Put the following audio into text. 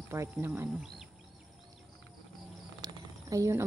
Part ng ano. Ayun.